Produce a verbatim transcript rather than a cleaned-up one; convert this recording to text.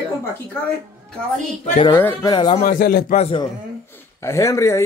Compa, aquí cabe cabalito. Quiero ver, espera, le vamos a hacer el espacio a Henry ahí.